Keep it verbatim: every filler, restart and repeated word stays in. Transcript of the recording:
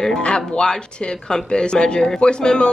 I have watch, tip, compass, measure, voice memo.